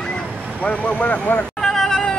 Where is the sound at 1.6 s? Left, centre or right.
Centre.